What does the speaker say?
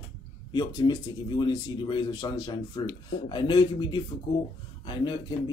Be optimistic if you want to see the rays of sunshine through. I know it can be difficult. I know it can be.